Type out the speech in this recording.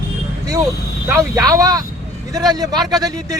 ನೀವು ನಾವು ಯಾವ ಇದರಲ್ಲಿ ಮಾರ್ಗದಲ್ಲಿ ಇದ್ದೀರಿ?